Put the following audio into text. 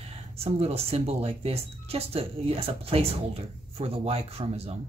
Some little symbol like this, just as a placeholder for the Y chromosome.